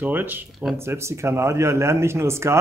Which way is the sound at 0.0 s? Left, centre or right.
Right.